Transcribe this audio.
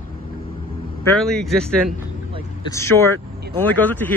Barely existent. Like, it's short, only goes up to here.